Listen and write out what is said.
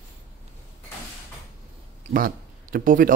បាទចំពោះវីដេអូ។